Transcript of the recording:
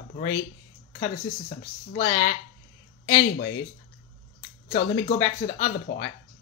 Break. Cut a sister some slack. Anyways, so let me go back to the other part.